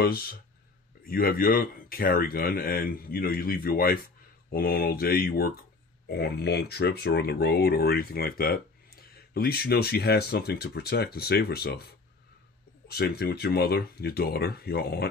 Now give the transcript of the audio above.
You have your carry gun and, you know, you leave your wife alone all day, you work on long trips or on the road or anything like that. At least you know she has something to protect and save herself. Same thing with your mother, your daughter, your aunt.